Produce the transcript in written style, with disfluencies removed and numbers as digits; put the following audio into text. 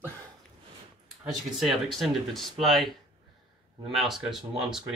As you can see, I've extended the display and the mouse goes from one screen.